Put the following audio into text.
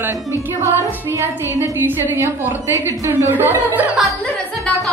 മിക്കവാറും ശ്രീ ആ ചെയ്യുന്ന ടീഷർട്ട് ഞാൻ പുറത്തേക്ക് ഇട്ടുണ്ട് കേട്ടോ. നല്ല രസമുണ്ട്.